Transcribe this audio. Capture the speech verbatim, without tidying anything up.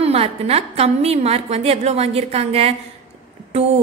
மார்க்னா கம்மி மார்க் வந்து எவ்வளோ வாங்கியிருக்காங்க? டூ.